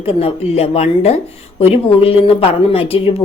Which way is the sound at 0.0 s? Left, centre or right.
Left.